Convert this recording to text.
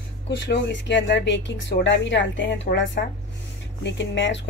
कुछ लोग इसके अंदर बेकिंग सोडा भी डालते हैं थोड़ा सा, लेकिन मैं उसको